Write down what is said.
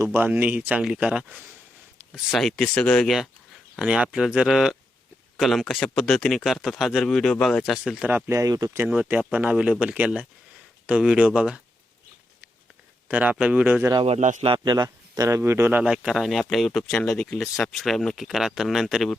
बांधणी ही चांगली करा, साहित्य सगळं घ्या. आणि आपल्याला जर कलम कशा पद्धतीने करतात हा जर व्हिडिओ बघायचा असेल तर आपल्या यूट्यूब चॅनलवरती आपण अवेलेबल केला आहे, तो व्हिडिओ बघा. तर आपला व्हिडिओ जर आवडला असला आपल्याला तर व्हिडिओला लाईक करा आणि आपल्या यूट्यूब चॅनलला देखील सबस्क्राईब नक्की करा. तर नंतर भेटू.